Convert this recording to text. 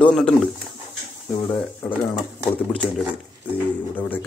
വന്നിട്ടുണ്ട്. ഇവിടെ കാണാം, കൊളുത്തി പിടിച്ചതിന്റെ ഇടയിൽ ഇവിടെ.